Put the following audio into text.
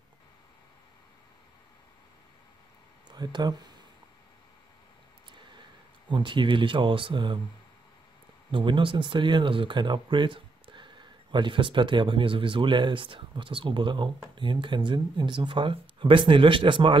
Weiter. Und hier wähle ich aus nur Windows installieren, also kein Upgrade, weil die Festplatte ja bei mir sowieso leer ist, macht das obere auch ohnehin keinen Sinn in diesem Fall. Am besten ihr löscht erstmal